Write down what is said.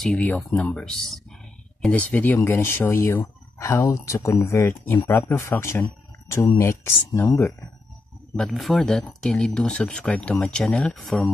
TV of Numbers. In this video, I'm going to show you how to convert improper fraction to mixed number. But before that, kindly do subscribe to my channel for